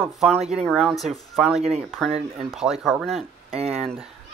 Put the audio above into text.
Finally getting around to finally getting it printed in polycarbonate, and